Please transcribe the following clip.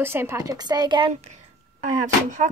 St. Patrick's Day again. I have some hot